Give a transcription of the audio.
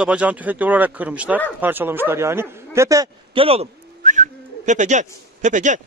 Bacağını tüfekle vurarak kırmışlar, parçalamışlar yani. Pepe gel oğlum. Pepe gel. Pepe gel.